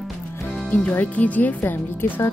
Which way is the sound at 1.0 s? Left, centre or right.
Left.